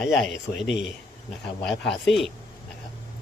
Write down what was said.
ใหญ่สวยดีนะครับหวายผ่าซีกนะครับ